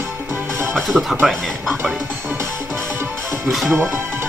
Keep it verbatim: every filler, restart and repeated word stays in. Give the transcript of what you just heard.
あ、ちょっと高いね、やっぱり。後ろは？